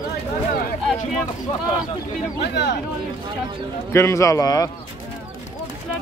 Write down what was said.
Qırmızı ala.